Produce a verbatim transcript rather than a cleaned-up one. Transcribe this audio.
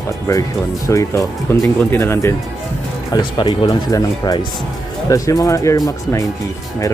At version. So ito, konting-konti na lang din. Halos pareho lang sila ng price. Tapos yung mga Air Max ninety, mayroon.